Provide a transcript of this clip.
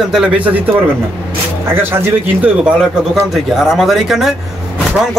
তাহলে বেচা দিতে পারবেন না। আগে সাজিবে কিনতে হইব ভালো একটা দোকান থেকে। আর আমাদের এখানে রং।